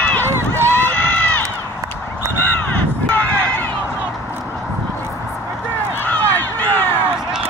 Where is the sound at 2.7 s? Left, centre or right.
Left.